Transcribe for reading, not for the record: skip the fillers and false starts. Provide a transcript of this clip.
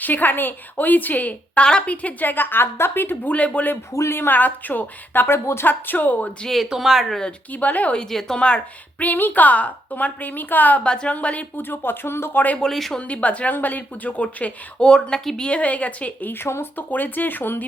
সেখানে ওই যে তারাপীঠের জায়গা আদ্যাপীঠ ভুলে বলে ভুলে মারাচ্ছ, তারপরে বোঝাচ্ছ যে তোমার কি বলে ওই যে তোমার প্রেমিকা বজরংবলীর পুজো পছন্দ করে বলেই সন্দীপ বজরংবলীর পুজো করছে, ওর নাকি বিয়ে হয়ে গেছে। এই সমস্ত করে যে সন্দীপ।